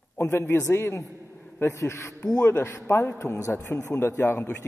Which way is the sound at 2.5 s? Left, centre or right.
Left.